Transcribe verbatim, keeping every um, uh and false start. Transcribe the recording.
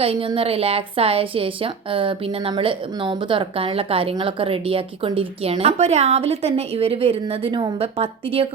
കഴിഞ്ഞൊന്ന് relax ആയ ശേഷം പിന്നെ നമ്മൾ നോമ്പ് തുറക്കാനുള്ള കാര്യങ്ങളൊക്കെ റെഡിയാക്കിക്കൊണ്ടിരിക്കുകയാണ്. അപ്പോൾ രാവിലെ തന്നെ ഇവർ വരുന്നതിന് മുമ്പ് പത്തിരിയൊക്കെ.